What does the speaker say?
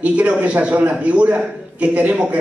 Y creo que esas son las figuras que tenemos que